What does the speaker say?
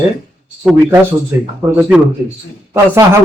तो विकास होत जाईल, प्रगती होत जाईल. तर असा हा.